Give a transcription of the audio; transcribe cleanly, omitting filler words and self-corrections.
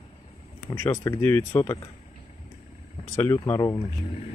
Участок 9 соток, абсолютно ровный.